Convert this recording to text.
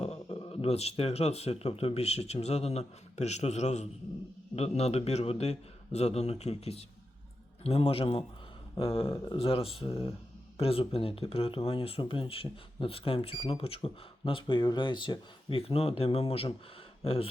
24 градуси, тобто більше, ніж задано, перейшло зразу на добір води задану кількість. Ми можемо зараз призупинити приготування суміші, натискаємо цю кнопочку, у нас з'являється вікно, де ми можемо